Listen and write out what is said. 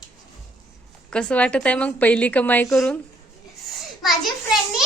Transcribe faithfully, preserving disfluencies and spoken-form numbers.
कसं वाटत आहे मग पहिली कमाई करून? माझी फ्रेंडनी.